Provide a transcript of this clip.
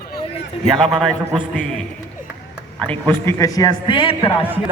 याला म्हणायचं कुस्ती. आणि कुस्ती कशी असते तर अशी.